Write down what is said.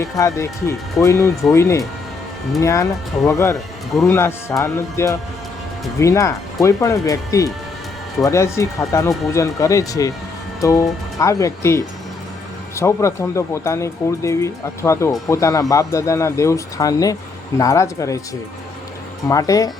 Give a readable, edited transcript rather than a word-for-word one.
દેખાદેખી, કોઈનું જોઈને, જ્ઞાન વગર, ગુરુના સાનિધ્ય વિના કોઈપણ વ્યક્તિ 84 ખાતાનું પૂજન કરે છે, તો આ વ્યક્તિ સૌપ્રથમ તો પોતાની કુળદેવી અથવા તો પોતાના બાપ દાદાના દેવસ્થાનને નારાજ કરે છે. માટે.